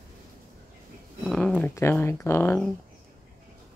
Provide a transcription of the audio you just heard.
Ừ, chào hai con.